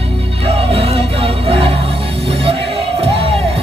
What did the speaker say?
Look around.